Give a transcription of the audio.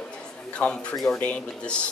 Come preordained with this.